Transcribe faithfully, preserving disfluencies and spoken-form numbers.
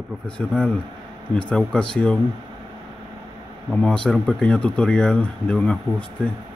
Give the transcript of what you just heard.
Profesional. En esta ocasión vamos a hacer un pequeño tutorial de un ajuste.